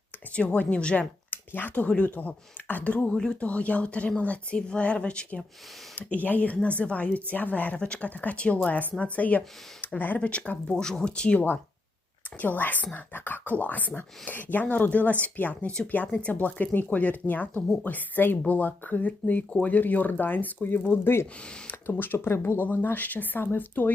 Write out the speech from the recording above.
Сьогодні вже 5 лютого, а 2 лютого я отримала ці вервички. Я їх називаю, ця вервичка така тілесна, це є вервичка Божого тіла. Тілесна, така класна. Я народилась в п'ятницю. П'ятниця — блакитний колір дня, тому ось цей блакитний колір йорданської води. Тому що прибула вона ще саме в той